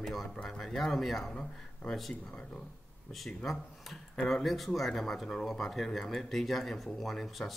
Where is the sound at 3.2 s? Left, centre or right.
Centre.